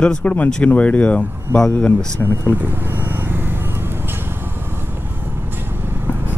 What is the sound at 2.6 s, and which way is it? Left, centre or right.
Vehicle, right.